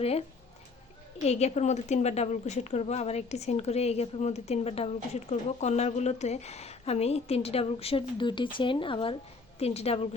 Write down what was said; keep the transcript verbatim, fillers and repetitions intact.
এই গ্যাপের মধ্যে তিনবার ডাবল ক্রোশেট করব, আবার একটি চেন করে এই গ্যাপের মধ্যে তিনবার ডাবল ক্রোশেট করব। কর্নারগুলোতে আমি তিনটি ডাবল ক্রোশেট, দুইটি চেন, আবার তিনটি ডাবল।